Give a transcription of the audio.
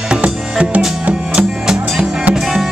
(no speech)